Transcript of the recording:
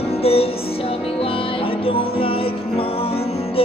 Mondays. Tell me why. I don't like Mondays.